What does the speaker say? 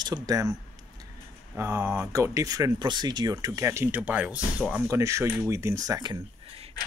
Of them got different procedure to get into BIOS, so I'm going to show you within second.